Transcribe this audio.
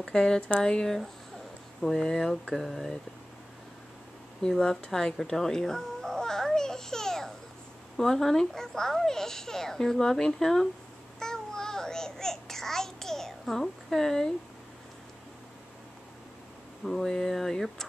Okay to Tiger? Well, good. You love Tiger, don't you? I love him. What, honey? I love him. You're loving him? I love it, Tiger. Okay. Well, you're